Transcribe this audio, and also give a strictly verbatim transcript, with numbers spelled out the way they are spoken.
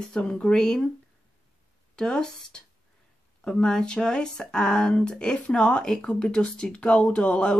Some green dust of my choice, and if not, it could be dusted gold all over.